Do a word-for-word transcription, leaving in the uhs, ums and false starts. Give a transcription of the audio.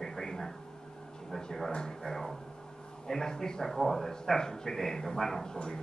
Che prima ci faceva la Micaroni. È la stessa cosa, sta succedendo, ma non solo in